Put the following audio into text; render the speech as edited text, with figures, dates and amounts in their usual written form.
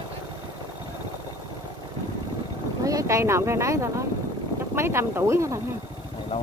Mấy cái cây nào cây nấy tao nói chắc mấy trăm tuổi hết rồi ha.